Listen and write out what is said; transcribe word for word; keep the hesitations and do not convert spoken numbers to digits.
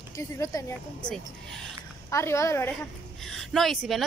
Que sí lo tenía completo. Sí. Arriba de la oreja. No, y si ven los